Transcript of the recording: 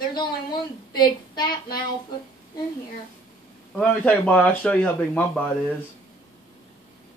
There's only one big fat mouth in here. Let me take a bite. I'll show you how big my bite is.